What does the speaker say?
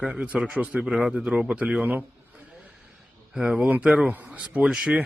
Від 46-ї бригади 2-го батальйону, волонтеру з Польщі.